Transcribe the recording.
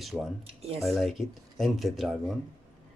This one. Yes. I like it. And the dragon.